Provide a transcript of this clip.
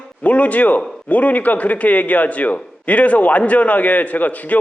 모르지요. 모르니까 그렇게 얘기하지요. 이래서 완전하게 제가 죽여.